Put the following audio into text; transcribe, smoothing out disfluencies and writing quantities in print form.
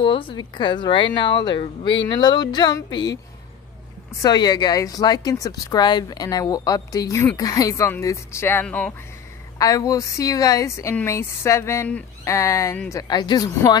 Wolves because right now they're being a little jumpy. So yeah guys, like and subscribe, and I will update you guys on this channel. I will see you guys in May 7, and I just want